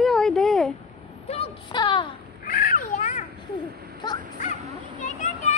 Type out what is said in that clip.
Haydi. Toksa.